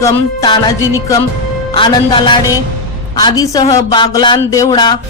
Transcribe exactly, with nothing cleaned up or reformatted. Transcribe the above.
Nikam, Tanaji Nikam, Ananda Lade आदीसह Baglan Devda.